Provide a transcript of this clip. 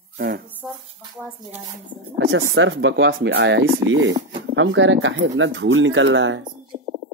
हाँ। सर्फ बकवास में आ रहा है सर। अच्छा, सर्फ बकवास में आया इसलिए हम कह रहे हैं काहे इतना धूल निकल रहा है।